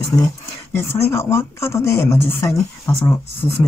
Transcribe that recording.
ですね。で、それが終わった後で、実際に、その進め